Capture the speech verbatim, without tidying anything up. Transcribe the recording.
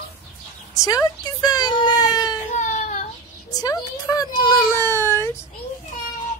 Çok güzeller. Çok tatlılar.